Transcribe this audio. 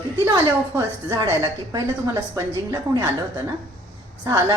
कितीला आले हो फर्स्ट झाडायला? की पहिले तुम्हाला स्पंजिंगला कोणी आलं होतं ना? 6ला.